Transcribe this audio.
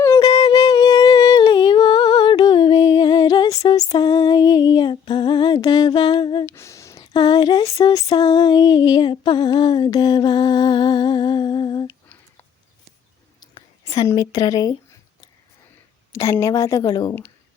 ಎಲ್ಲಿ ಓಡುವೆ ಅರಸು ಸಾಯಿಯ ಪಾದವ, ಅರಸು ಸಾಯಿಯ ಪಾದವ. ಸನ್ಮಿತ್ರರೇ, ಧನ್ಯವಾದಗಳು.